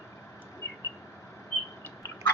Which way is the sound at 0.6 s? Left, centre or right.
Left.